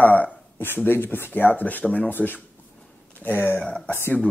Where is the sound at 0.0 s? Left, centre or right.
Left.